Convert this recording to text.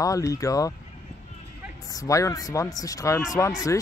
A-Liga 22-23.